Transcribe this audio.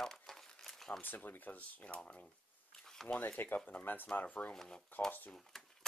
Simply because, you know, I mean, one, they take up an immense amount of room, and the cost to